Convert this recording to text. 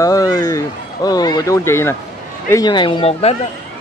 Ơi, ô cô chú anh chị nè, y như ngày mùng 1 Tết đó.